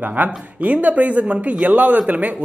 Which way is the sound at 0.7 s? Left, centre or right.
Right.